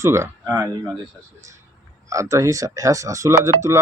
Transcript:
का? हा, ही माझी सासू. आता ह्या सासूला जर तुला.